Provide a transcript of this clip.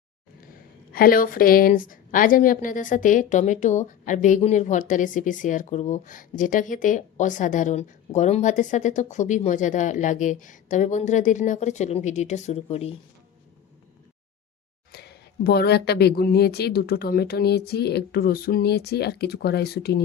Hello friends, আজ আমি আপনাদের সাথে টমেটো আর বেগুনের ভর্তা রেসিপি শেয়ার করব, যেটা খেতে অসাধারণ, গরম ভাতের সাথে তো খুবই মজাদার লাগে। তবে বন্ধুরা, দেরি না করে চলুন ভিডিওটা শুরু করি। বড় একটা বেগুন নিয়েছি, দুটো টমেটো নিয়েছি, একটু রসুন নিয়েছি আর কিছু কড়াইশুঁটি।